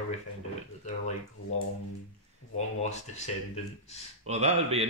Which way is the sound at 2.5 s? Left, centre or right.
Centre.